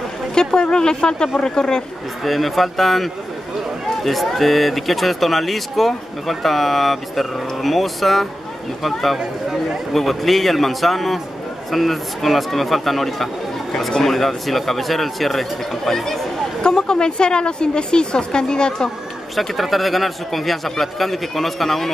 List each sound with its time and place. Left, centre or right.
0.3 s speech: left
2.2 s speech: centre
16.8 s speech: left
19.3 s speech: centre